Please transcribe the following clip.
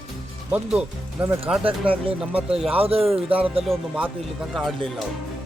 ಬಂದು ನಮಗೆ ಕಾಂಟ್ಯಾಕ್ಟ್ ಆಗಲಿ, ನಮ್ಮ ಹತ್ರ ಯಾವುದೇ ವಿಧಾನದಲ್ಲಿ ಒಂದು ಮಾತು ಇಲ್ಲಿ ತನಕ ಆಡಲಿಲ್ಲ ಅವರು.